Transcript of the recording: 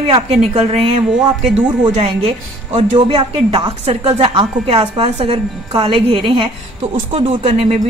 भी आपके निकल रहे हैं वो आपके दूर हो जाएंगे। और जो भी आपके डार्क सर्कल्स हैं आंखों के आसपास, अगर काले घेरे हैं तो उसको दूर करने में भी।